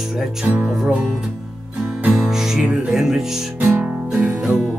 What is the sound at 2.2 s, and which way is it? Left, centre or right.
Music, centre.